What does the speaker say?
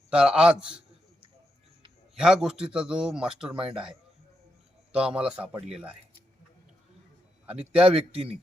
तर आज ह्या गोष्टीचा जो मास्टर माइंड आहे तो आम्हाला सापडलेला आहे आणि त्या व्यक्तीने.